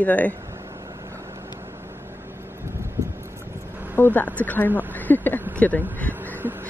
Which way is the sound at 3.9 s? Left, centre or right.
Left.